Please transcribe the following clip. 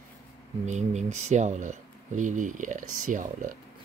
明明笑了，丽丽也笑了。